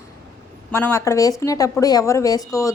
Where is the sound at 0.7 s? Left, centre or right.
Centre.